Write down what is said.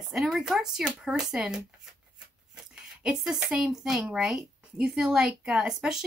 And in regards to your person, it's the same thing, right? You feel like, especially